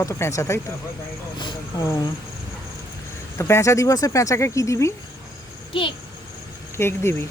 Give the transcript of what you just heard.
কত পেঁচা, তাই তো? ও, তো পেঁচা দিবসে পেঁচাকে কি দিবি? কেক। কেক দিবি?